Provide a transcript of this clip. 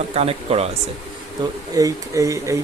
Connect করা আছে। তো এই এই এই।